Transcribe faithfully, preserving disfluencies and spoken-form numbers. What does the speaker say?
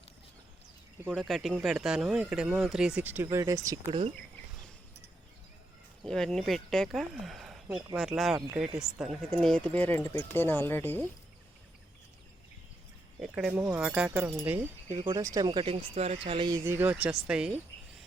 ఇది కూడా కటింగ్ పెడతాను. ఇక్కడేమో three sixty five days చిక్కుడు. ఇవన్నీ పెట్టాక మీకు మరలా అప్డేట్ ఇస్తాను. ఇది నేతి బీర రెండు పెట్టాను ఆల్రెడీ. ఇక్కడేమో ఆకాకర ఉంది. ఇవి కూడా స్టెమ్ కటింగ్స్ ద్వారా చాలా ఈజీగా వచ్చేస్తాయి.